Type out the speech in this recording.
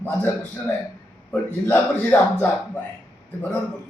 माझा प्रश्न नाही, पण जिल्हा परिषद आमचा आत्मा आहे, ते बरोबर बोलले.